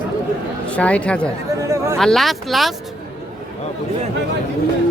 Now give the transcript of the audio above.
60,000। R last last?